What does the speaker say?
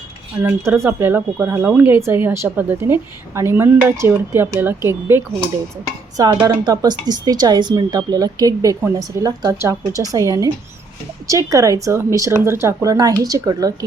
नंतरच आपल्याला कुकर हलवून घ्यायचा आहे अशा पद्धतीने आणि मंद आचेवरती आपल्याला केक बेक होऊ द्यायचा आहे. साधारणतः 35 ते 40 मिनटं आपल्याला केक बेक होण्यासाठी लागतात. चाकूच्या साह्याने चेक करायचं, मिश्रण जर चाकूला नाही चिकटलं की.